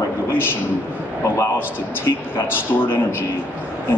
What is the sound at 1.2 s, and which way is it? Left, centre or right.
Speech, left.